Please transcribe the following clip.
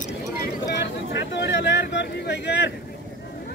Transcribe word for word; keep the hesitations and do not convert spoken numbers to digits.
छातो ओढ्यो यार, गर्मी भइगयो यार।